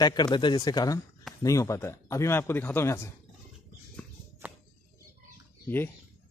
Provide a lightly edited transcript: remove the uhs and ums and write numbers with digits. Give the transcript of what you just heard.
Attack कर देता है, जिसके कारण नहीं हो पाता है। अभी मैं आपको दिखाता हूँ यहाँ से, ये।